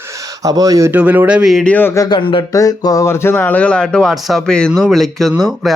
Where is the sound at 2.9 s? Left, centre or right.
Left.